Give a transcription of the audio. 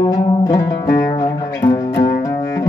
(no speech)